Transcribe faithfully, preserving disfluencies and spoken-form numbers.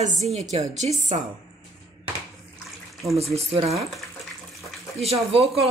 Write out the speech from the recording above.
Aqui, ó, de sal. Vamos misturar. E já vou colocar.